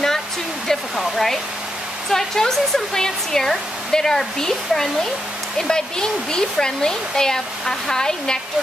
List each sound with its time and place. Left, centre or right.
0.7 s speech: centre